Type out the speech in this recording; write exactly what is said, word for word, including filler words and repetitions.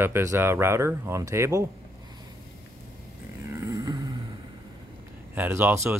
Up his uh, router on table. That is also a